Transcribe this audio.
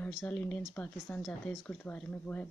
हर साल इंडियंस पाकिस्तान जाते हैं इस गुरुद्वारे में, वो है।